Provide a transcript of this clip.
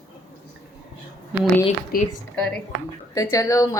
હું એક ટેસ્ટ કરે તો ચલો.